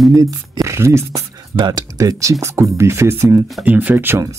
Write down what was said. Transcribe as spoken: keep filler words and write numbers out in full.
Eliminates risks that the chicks could be facing infections.